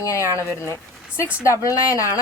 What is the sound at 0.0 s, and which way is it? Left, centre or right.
A woman's voice, left.